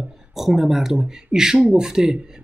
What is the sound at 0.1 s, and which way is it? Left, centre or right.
Speech, centre.